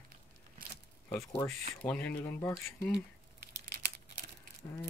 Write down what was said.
Of course, one-handed unboxing.